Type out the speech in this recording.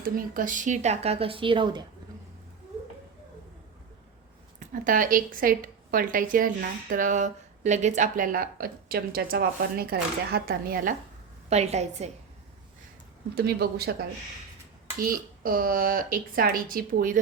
तुम्ही कशी टाका, कशी राहू द्या. आता एक साईड पलटायची राहील ना, तर लगेच आपल्याला चमच्याचा वापर नाही करायचा आहे, हाताने याला पलटायचं आहे. तुम्ही बघू शकाल की एक साडीची पोळी.